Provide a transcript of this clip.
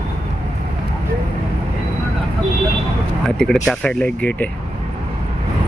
आणि तिकडे त्या साईडला एक गेट आहे.